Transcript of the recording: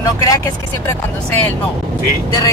No crea que es que siempre conduce él, no. Sí. De